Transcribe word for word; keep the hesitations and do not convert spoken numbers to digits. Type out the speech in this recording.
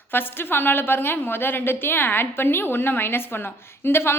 First ஃபார்முலாவில் பாருங்கள், மொதல் ரெண்டுத்தையும் ஆட் பண்ணி ஒன்றை மைனஸ் பண்ணோம். இந்த ஃபார்முலா.